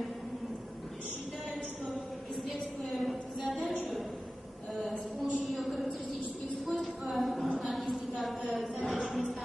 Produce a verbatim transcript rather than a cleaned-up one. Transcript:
Считают, что исследуя задачу, с помощью ее характеристических свойств можно отнести как к задачам.